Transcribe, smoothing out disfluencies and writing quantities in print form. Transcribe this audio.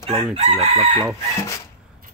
Plaub leej txiv los plaub plaub.